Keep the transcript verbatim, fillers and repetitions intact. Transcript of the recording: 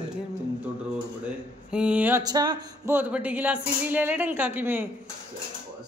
तुम तो ड्रोर बड़े। अच्छा, बहुत बड़ी गिलासी ली, ले ले डंका की में।